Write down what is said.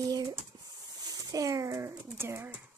Weer verder.